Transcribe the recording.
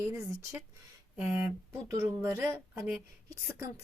için bu durumları hani hiç sıkıntı.